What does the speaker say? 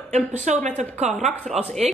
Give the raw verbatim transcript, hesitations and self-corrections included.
Een persoon met een karakter als ik.